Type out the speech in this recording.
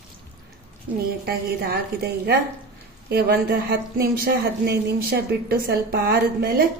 ನೀಟಾಗಿ ಇದಾಗಿದೆ. ಈಗ ಒಂದು 10 ನಿಮಿಷ 15 ನಿಮಿಷ ಬಿಟ್ಟು ಸ್ವಲ್ಪ ಆರಿದ್ಮೇಲೆ.